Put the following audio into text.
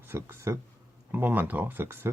슥슥, 한 번만 더 슥슥.